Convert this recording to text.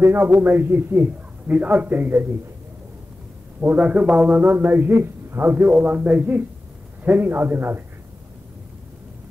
Adına bu Meclisi biz akdeyledik. Buradaki bağlanan meclis, hazır olan meclis senin adınadır.